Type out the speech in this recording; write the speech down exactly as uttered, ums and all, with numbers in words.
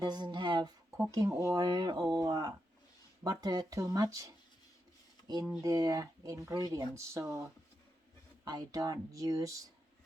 Doesn't have cooking oil or butter too much in the ingredients, so I don't use.